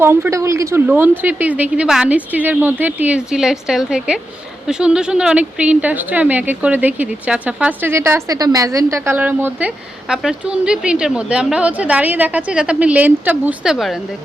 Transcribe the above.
Comfortable কিছু loan three piece দেখিয়ে দেবো আনস্টিচের মধ্যে টিএসজি লাইফস্টাইল থেকে। তো সুন্দর সুন্দর অনেক প্রিন্ট আসছে, আমি এক এক করে দেখিয়ে দিচ্ছি। আচ্ছা, ফার্স্টে যেটা আসছে এটা ম্যাজেন্টা কালারের মধ্যে, আপনার চুনরি প্রিন্টের মধ্যে। আমরা হচ্ছে দাঁড়িয়ে দেখাচ্ছি যাতে আপনি লেন্থটা বুঝতে পারেন। দেখুন।